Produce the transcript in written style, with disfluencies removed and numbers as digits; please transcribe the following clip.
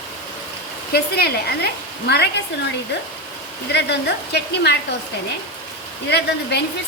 ಕೆಸುವಿನೆಲೆ ಅಂದರೆ ಮರಕೆಸು ನೋಡಿ ಇದು. ಇದರದ್ದೊಂದು ಚಟ್ನಿ ಮಾಡಿ ತೋರಿಸ್ತೇನೆ. ಇದರದ್ದೊಂದು ಬೆನಿಫಿಟ್ಸ್.